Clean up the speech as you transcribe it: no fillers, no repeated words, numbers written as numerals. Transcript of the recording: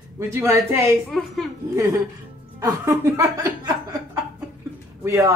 Would you want to taste? We all.